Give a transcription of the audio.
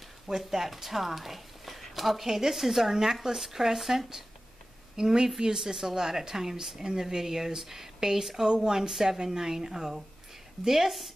With that tie. Okay, this is our necklace crescent, and we've used this a lot of times in the videos, base 01790. This